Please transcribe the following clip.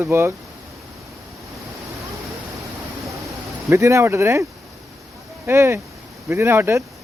बघ, भीती नाही वाटत रे? ए, भीती नाही वाटत?